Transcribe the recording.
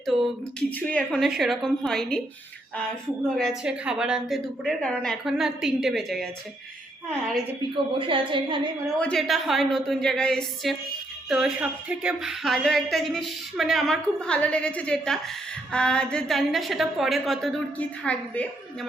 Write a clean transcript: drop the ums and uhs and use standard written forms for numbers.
তো কিছুই এখনও সেরকম হয়নি। শুভ্র গেছে খাবার আনতে দুপুরের, কারণ এখন না 3টে বেজে গেছে। হ্যাঁ, আর এই যে পিকো বসে আছে এখানে, মানে ও যেটা হয় নতুন জায়গায় এসছে। তো সব থেকে ভালো একটা জিনিস, মানে আমার খুব ভালো লেগেছে যেটা, যে জানি না সেটা পরে কত দূর কী থাকবে।